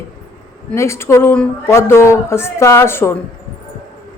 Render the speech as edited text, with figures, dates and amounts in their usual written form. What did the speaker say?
Next করুন পদহস্তাসন।